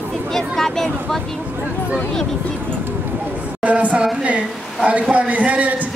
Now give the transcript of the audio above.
This is Jessica Bell reporting for EBC TV. Darasa la nne alikuwa ni Harriet.